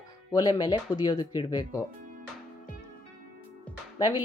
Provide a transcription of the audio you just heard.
ಒಲೆ ಮೇಲೆ ಕುದಿಯೋದಕ್ಕೆ ಇಡಬೇಕು. ನಾವಿಲ್ಲಿ.